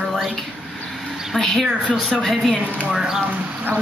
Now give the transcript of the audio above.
Like, my hair feels so heavy anymore. I